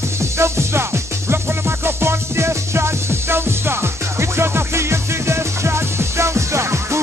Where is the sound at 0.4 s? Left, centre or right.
Right.